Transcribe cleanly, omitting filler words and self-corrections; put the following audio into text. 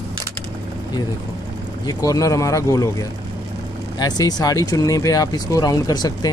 ये देखो, ये कॉर्नर हमारा गोल हो गया। ऐसे ही साड़ी चुनने पे आप इसको राउंड कर सकते हैं।